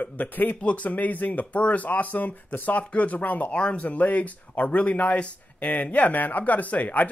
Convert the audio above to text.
The cape looks amazing. The fur is awesome. The soft goods around the arms and legs are really nice. And yeah, man, I've got to say, I